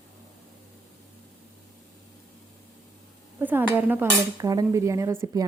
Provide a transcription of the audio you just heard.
അപ്പോൾ സാധാരണ പാലക്കാടൻ ബിരിയാണി റെസിപ്പിയാണ്.